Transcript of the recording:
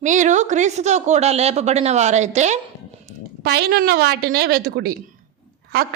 మీరు క్రీస్తుతో కూడా లేపబడిన వారైతే పైనున్న వాటినే వెతుకుడి.